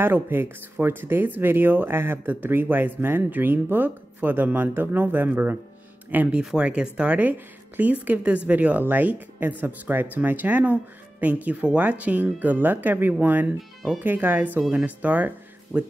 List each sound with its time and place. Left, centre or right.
0.0 s speech: centre